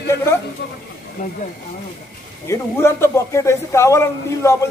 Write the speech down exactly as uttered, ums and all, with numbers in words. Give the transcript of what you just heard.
ఇక్కడ ఏంటి ఊరంతా బొక్కేటేసి కావాలని నీళ్ళు లోపల.